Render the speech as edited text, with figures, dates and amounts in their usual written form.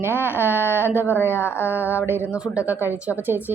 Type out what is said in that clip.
പിന്നെ എന്താ പറയുക, അവിടെ ഇരുന്ന് ഫുഡൊക്കെ കഴിച്ചു. അപ്പോൾ ചേച്ചി.